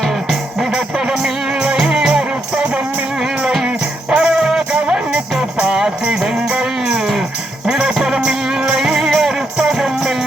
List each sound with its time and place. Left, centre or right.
0.6 s music: centre